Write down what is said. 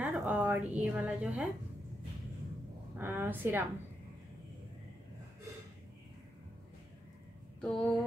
और ये वाला जो है सीरम। तो।